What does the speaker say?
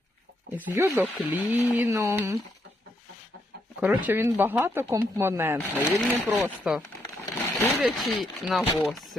З йодокліном. Коротше, він багатокомпонентний, він не просто курячий навоз.